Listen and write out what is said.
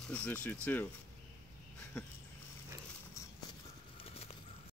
This is issue 2.